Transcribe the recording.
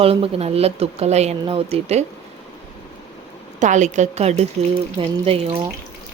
குழம்புக்கு நல்லா துக்கலாக எண்ணெய் ஊற்றிட்டு தாளிக்க கடுகு, வெந்தயம்.